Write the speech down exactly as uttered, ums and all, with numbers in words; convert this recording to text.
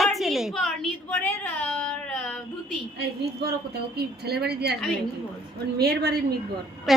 ছেলে। নিতবর, নিতবরের আহ, ধুতি। এই মিতবর কোথায়? ও কি ছেলের বাড়ি দিয়ে আসবে নাকি? আমি এমনি বলছি। ওর মেয়ের বাড়ির মিতবর।